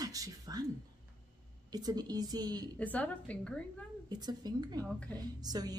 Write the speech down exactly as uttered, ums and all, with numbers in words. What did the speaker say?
Actually fun. It's an easy... Is that a fingering then? It's a fingering. Okay. So you